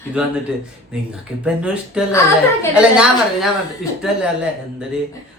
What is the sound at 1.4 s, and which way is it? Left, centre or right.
A woman's voice, centre.